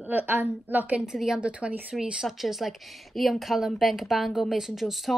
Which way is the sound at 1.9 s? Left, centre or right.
Centre.